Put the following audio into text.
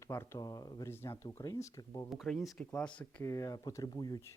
Варто вирізняти українських, бо українські класики потребують.